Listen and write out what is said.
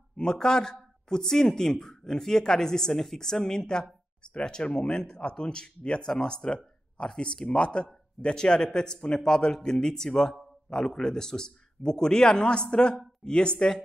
măcar puțin timp în fiecare zi să ne fixăm mintea spre acel moment, atunci viața noastră ar fi schimbată. De aceea, repet, spune Pavel, gândiți-vă la lucrurile de sus. Bucuria noastră este